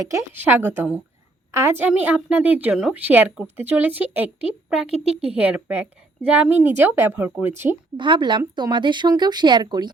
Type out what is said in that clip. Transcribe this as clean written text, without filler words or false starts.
স্বাগতম। আজ আমি আপনাদের জন্য শেয়ার করতে চলেছি একটি প্রাকৃতিক হেয়ার প্যাক, যা আমি নিজেও ব্যবহার করেছি। ভাবলাম তোমাদের সঙ্গেও শেয়ার করি।